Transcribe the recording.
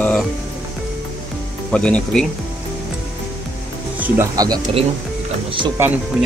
Wajannya kering, sudah agak kering, kita masukkan minyak.